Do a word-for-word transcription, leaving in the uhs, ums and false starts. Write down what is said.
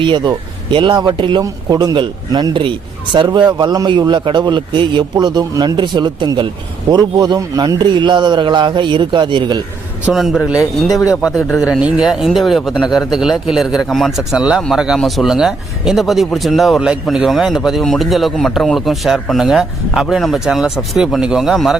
உரியதோ எல்லாவற்றிலும் கொடுங்கள். நன்றி. சர்வ வல்லமையுள்ள கடவுளுக்கு எப்பொழுதும் நன்றி செலுத்துங்கள். ஒருபோதும் நன்றி இல்லாதவர்களாக இருக்காதீர்கள். ஸோ நண்பர்களே, இந்த வீடியோ பார்த்துக்கிட்டு இருக்கிற நீங்கள் இந்த வீடியோ பற்றின கருத்துக்களை கீழே இருக்கிற கமெண்ட் செக்ஷனில் மறக்காமல் சொல்லுங்கள். இந்த பதிவு பிடிச்சிருந்தா ஒரு லைக் பண்ணிக்கோங்க. இந்த பதிவு முடிஞ்ச அளவுக்கு மற்றவங்களுக்கும் ஷேர் பண்ணுங்கள். அப்படியே நம்ம சேனலை சப்ஸ்கிரைப் பண்ணிக்கோங்க. மறக்க.